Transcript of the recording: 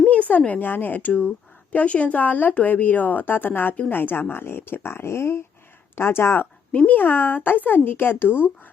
မိအဆက်အနွယ်များနဲ့အတူပျော်ရွှင်စွာလက်တွဲပြီးတော့သာသနာပြုနိုင်ကြမှာလည်းဖြစ်ပါတယ်။ဒါကြောင့်မိမိဟာတိုက်ဆက်နီးကပ်သူ။